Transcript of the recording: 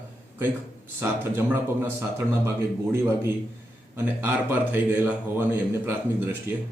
કંઈક જમણા પગના સાથળના ભાગે ગોળી વાગી અને આરપાર થઈ ગયેલા હોવાનું એમને પ્રાથમિક દ્રષ્ટિએ.